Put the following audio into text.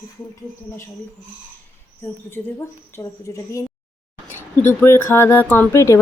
ফুল টুল তোলা সবই করা। এবার পুজো দেবো, চলো পুজোটা দিয়ে। দুপুরের খাওয়া দাওয়া কমপ্লিট। এবার।